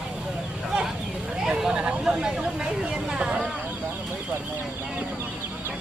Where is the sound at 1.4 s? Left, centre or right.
Centre.